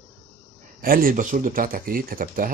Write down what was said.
قال لي ال password بتاعتك إيه؟ كتبتها.